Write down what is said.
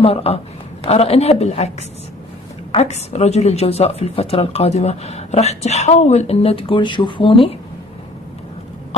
المرأة أرى أنها بالعكس، عكس رجل الجوزاء في الفترة القادمة، راح تحاول أن تقول شوفوني.